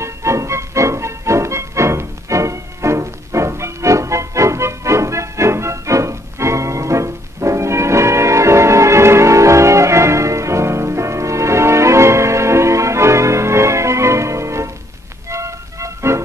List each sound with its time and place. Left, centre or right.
0.0 s music: right